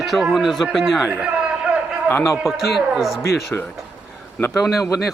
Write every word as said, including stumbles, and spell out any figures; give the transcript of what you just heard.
Нічого не зупиняє, а навпаки збільшують. Напевне, вони.